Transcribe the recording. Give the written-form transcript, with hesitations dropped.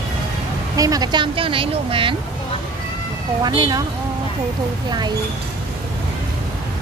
ហើយមកកញ្ចំចុះណៃលក់ប៉ុន្មាន1000ទេណោះអូធូរធូរថ្លៃ។